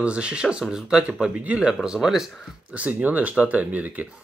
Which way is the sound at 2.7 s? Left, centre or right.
Right.